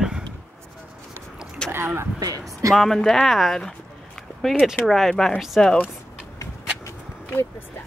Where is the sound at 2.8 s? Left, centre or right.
Centre.